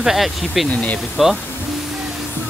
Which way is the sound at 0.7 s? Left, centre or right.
Left.